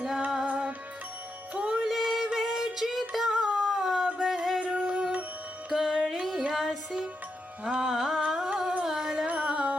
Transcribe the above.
फुले वेचिता बहरू कळियासी आला.